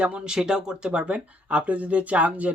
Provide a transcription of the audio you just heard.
যেমন সেটাও করতে পারবেন। আপনি যদি চান যে